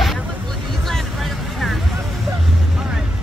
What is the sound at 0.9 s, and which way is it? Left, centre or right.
Vehicle, centre.